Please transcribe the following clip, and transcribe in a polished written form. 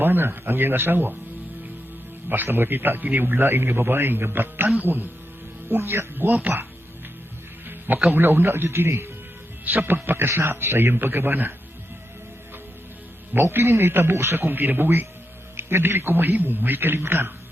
Bana ang iyang asawa. Basta makita kini og lain nga babae nga batan-on, unya gwapa. Makahuna-huna gyud kini sa pagpakasa sa iyang pagkabana. Mao kini nahitabo sa akong kinabuhi nga dili ko mahimong may kalimtan.